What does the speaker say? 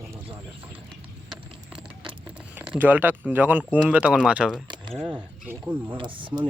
জলটা যখন কমবে তখন মাছ হবে। হ্যাঁ, তখন মাছ মানে।